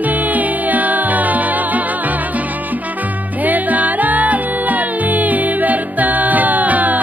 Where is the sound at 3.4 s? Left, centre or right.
Right.